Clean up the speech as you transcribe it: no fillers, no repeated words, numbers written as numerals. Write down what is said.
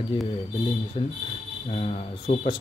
Welding machine super.